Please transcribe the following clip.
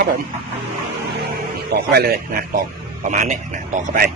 ผม ตอกเข้าไปเลยนะตอกประมาณนี้นะตอกเข้าไป